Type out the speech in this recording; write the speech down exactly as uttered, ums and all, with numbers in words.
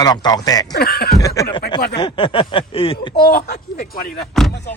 ลองตอกแตก ไปก่อนนะ โอ้ยไปก่อนอีกนะ